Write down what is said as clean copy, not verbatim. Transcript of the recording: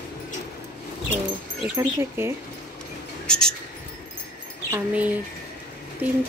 তো এখান থেকে আমি 3।